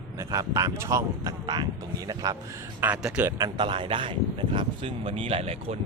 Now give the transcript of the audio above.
นะครับ ตามช่องต่างๆ ตรงนี้นะครับ อาจจะเกิดอันตรายได้นะครับ ซึ่งวันนี้หลาย ๆ คน